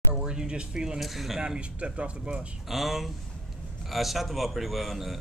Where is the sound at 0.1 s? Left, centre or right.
Centre.